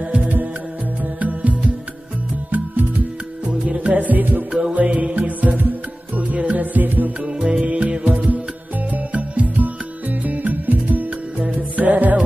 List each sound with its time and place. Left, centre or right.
0.0 s music: right
3.4 s music: right
4.7 s music: right
7.2 s music: right
7.6 s music: right
11.3 s music: right
11.7 s music: right